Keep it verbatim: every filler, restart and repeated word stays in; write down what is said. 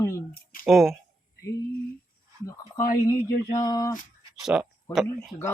Oh, Eh, nakakahingi dyan sa, sa ano, sa.